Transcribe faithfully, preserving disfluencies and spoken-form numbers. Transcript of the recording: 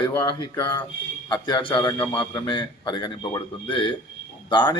వైవాహిక అత్యాచారంగా మాత్రమే పరిగణింపబడుతుంది. దాని.